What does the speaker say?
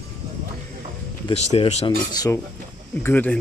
The stairs are not so good.